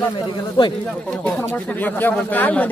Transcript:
क्या बोलते हैं?